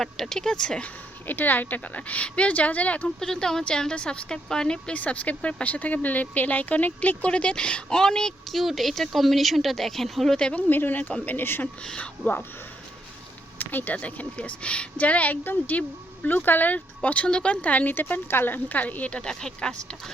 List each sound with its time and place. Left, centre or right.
0.0 s a woman's voice: centre
1.3 s speech: left
3.2 s a woman's voice: centre
4.9 s speech: left; by 8.3 s centre
8.5 s speech: centre
10.5 s a woman's voice: left
11.9 s speech: left
13.6 s a woman's voice: left
17.9 s a woman's voice: left; by 20.0 s centre